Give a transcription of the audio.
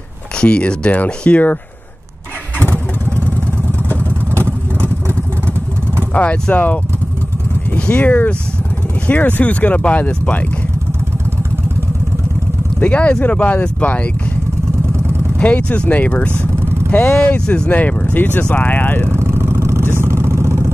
Key is down here. All right, so here's who's gonna buy this bike. The guy who's gonna buy this bike hates his neighbors. Hates his neighbors. He's just like, I just.